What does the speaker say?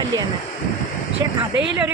എന്ന്. പക്ഷെ കഥയിലൊരു